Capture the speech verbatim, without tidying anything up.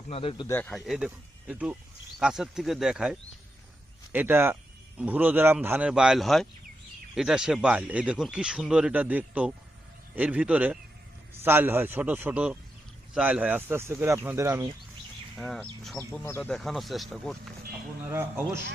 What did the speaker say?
আপনাদের একটু দেখাই, এই দেখুন, একটু কাছের থেকে দেখাই। এটা ভুরোজারাম ধানের বাইল হয়, এটা সে বাইল। এই দেখুন কি সুন্দর এটা দেখতেও। এর ভিতরে চাল হয়, ছোট ছোট চাল হয়। আস্তে আস্তে করে আপনাদের আমি সম্পূর্ণটা দেখানোর চেষ্টা করছি। আপনারা অবশ্যই।